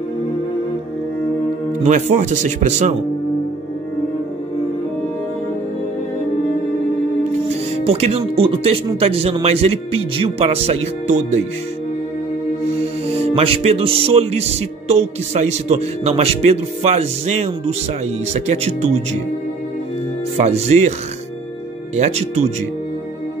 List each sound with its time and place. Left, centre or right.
1.9 s speech: right
7.8 s speech: right
13.0 s speech: right
20.3 s speech: right
21.9 s speech: right